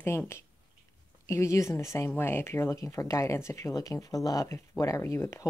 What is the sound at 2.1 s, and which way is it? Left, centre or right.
Speech, left.